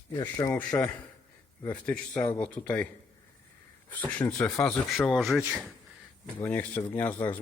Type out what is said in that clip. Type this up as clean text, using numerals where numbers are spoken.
Jeszcze muszę we wtyczce albo tutaj w skrzynce fazy przełożyć, bo nie chcę w gniazdach.